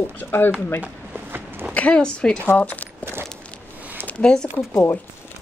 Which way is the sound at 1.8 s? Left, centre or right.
Centre.